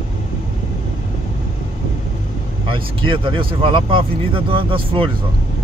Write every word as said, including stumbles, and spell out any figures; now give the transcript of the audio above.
À esquerda ali você vai lá para a Avenida das Flores, ó.